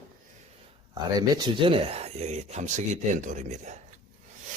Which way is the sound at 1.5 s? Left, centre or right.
Right.